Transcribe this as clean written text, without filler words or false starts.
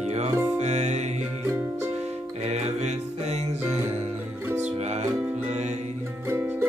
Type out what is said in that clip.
Your face, everything's in its right place.